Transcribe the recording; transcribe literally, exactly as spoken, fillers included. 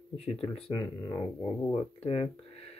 Неше түрлісін алуға болады. Так.